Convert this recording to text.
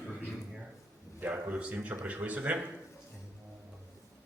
For being here. Дякую всім, що прийшли сюди. And